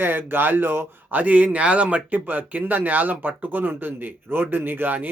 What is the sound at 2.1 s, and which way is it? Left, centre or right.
Speech, right.